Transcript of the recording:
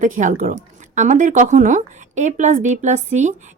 খেয়াল করো, আমাদের কখনো a plus b plus c।